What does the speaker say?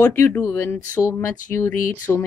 What you do when so much you read, so